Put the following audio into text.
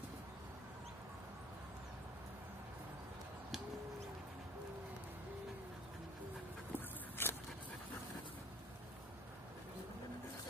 (no speech)